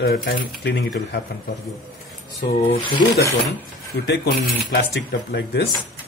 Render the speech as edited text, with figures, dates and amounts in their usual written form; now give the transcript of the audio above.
time cleaning it will happen for you. So to do that one, you take one plastic tub like this.